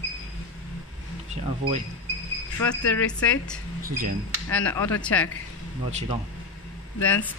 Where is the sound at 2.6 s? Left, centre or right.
Centre.